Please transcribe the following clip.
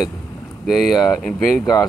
They invaded Gaza.